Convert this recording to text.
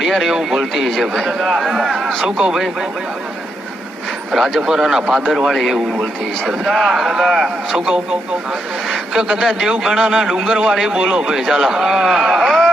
યાર એવું બોલતી છે ભાઈ. શું કહું ભાઈ? રાજપરાના પાદરવાળી એવું બોલતી છે. શું કહું કે કદાચ દેવગણાના ડુંગરવાળી બોલો ભાઈ. ચાલા.